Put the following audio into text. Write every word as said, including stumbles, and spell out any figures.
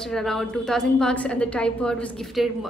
Around two thousand bucks, and the tripod was gifted.